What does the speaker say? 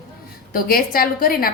તો ગેસ ચાલુ કરીને.